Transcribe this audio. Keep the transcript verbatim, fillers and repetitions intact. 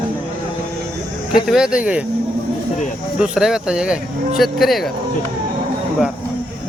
किती वेळ येते काय? दुसऱ्या वेताचे काय? शेतकरी आहे का? बर.